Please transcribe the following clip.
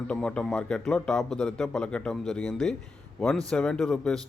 Tomato మార్కెట్లో top ధర అయితే పలకటం జరిగింది. 170 రూపీస్.